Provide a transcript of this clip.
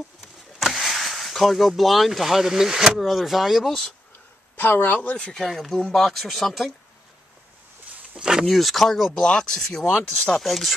Cargo blind to hide a mink coat or other valuables. Power outlet if you're carrying a boom box or something. You can use cargo blocks if you want to stop eggs.